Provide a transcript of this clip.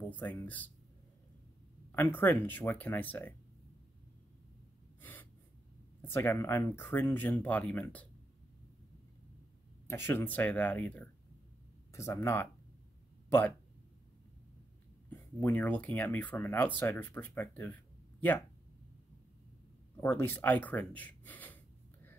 Things. I'm cringe, what can I say? It's like I'm cringe embodiment. I shouldn't say that either, because I'm not. But when you're looking at me from an outsider's perspective, yeah. Or at least I cringe.